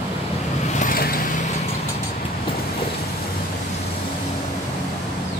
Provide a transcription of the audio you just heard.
(no speech)